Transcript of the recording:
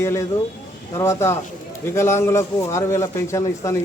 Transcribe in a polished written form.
ఇవ్వలేదు. తర్వాత వికలాంగులకు 6,000 పెన్షన్ ఇస్తాను.